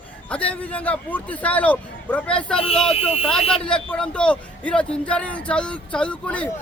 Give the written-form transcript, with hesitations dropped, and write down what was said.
అదేవిధంగా పూర్తి స్థాయిలో ప్రొఫెసర్లు కావచ్చు, ఫ్యాకల్టీ లేకపోవడంతో ఈరోజు ఇంజనీరింగ్ చదువుకుని.